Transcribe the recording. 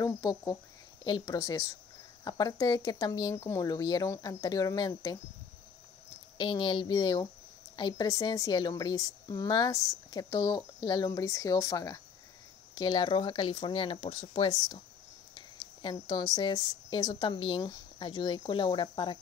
Un poco el proceso. Aparte de que también, como lo vieron anteriormente en el video, hay presencia de lombriz, más que todo la lombriz geófaga, que la roja californiana, por supuesto. Entonces eso también ayuda y colabora para